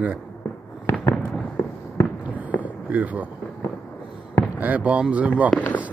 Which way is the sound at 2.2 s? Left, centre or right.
Right.